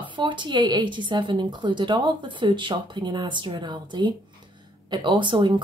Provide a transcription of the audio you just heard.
48.87 included all the food shopping in Asda and Aldi. It also